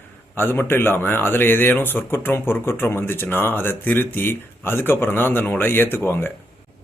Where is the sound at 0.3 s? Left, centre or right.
Left.